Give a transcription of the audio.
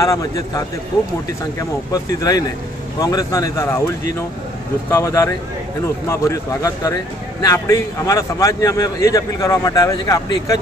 મસ્જિદ ખાતે ખૂબ મોટી સંખ્યામાં ઉપસ્થિત રહીને કોંગ્રેસના નેતા રાહુલજીનો જુસ્સા વધારે, એનું ઉષ્માભર્યું સ્વાગત કરે અને આપણી અમારા સમાજને અમે એ જ અપીલ કરવા માટે આવે છે કે આપણી એક જ.